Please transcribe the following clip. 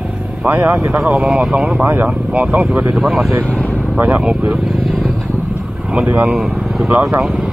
Payah kita kalau mau motong itu payah. Motong juga di depan masih banyak mobil. Mendingan di belakang.